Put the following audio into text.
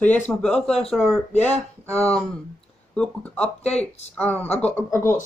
So yes, my birthday. So yeah, little quick updates. I got.